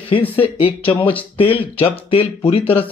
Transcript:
फिर से 1 चम्मच तेल। जब तेल पूरी तरह से